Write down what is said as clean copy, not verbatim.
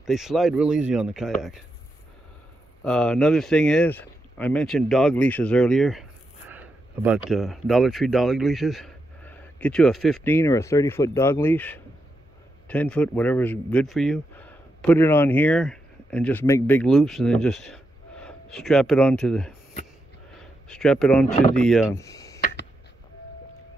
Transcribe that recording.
They slide real easy on the kayak. Another thing is, I mentioned dog leashes earlier about Dollar Tree dog leashes. Get you a 15 or a 30-foot dog leash, 10 foot, whatever is good for you. Put it on here and just make big loops, and then just strap it onto the